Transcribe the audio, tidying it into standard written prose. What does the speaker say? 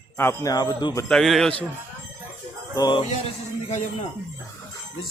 આપને આ બધું બતાવી રહ્યો છું. તો.